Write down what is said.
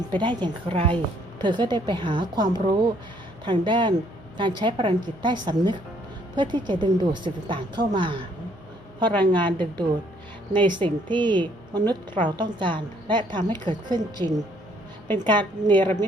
ไปได้อย่างไร เธอก็ได้ไปหาความรู้ทางด้านการใช้พลังจิตใต้สำนึก เพื่อที่จะดึงดูดสิ่งต่างๆเข้ามา พลังงานดึงดูดในสิ่งที่มนุษย์เราต้องการและทำให้เกิดขึ้นจริง เป็นการเนรมิต